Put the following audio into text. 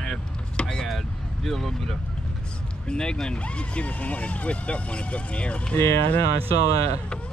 I got to do a little bit of finagling to keep it from wanting to twist up when it's up in the air. Yeah, I know, I saw that.